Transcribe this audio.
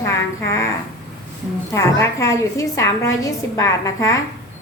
ทางค่ะ ค่ะ ราคาอยู่ที่ 320 บาทนะคะ